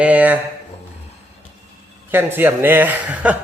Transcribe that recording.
น่ แคลเซียมแน่